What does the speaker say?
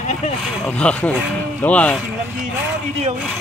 Vâng, đúng rồi. Làm gì nó đi điều.